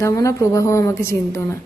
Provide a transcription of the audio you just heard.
না, প্রবাহ আমাকে চিনত না।